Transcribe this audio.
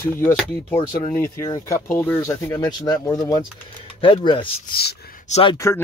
Two USB ports underneath here and cup holders. I think I mentioned that more than once. Headrests, side curtain.